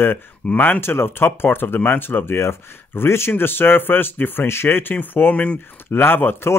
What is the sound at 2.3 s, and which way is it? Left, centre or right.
Speech, left.